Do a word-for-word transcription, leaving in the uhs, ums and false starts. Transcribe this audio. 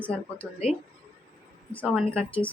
సరిపోతుంది. సో అవన్నీ కట్ చేసి.